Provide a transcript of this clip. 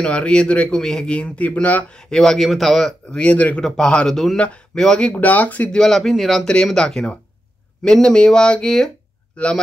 රියදුරෙකු මෙහෙ ගිහින් තිබුණා. ඒ වගේම තව රියදුරෙකුට පහර දුන්නා. මේ වගේ ගොඩාක් සිද්ධිවල අපි නිරන්තරයෙන්ම දකිනවා. මෙන්න මේ වාගේ ළමයි.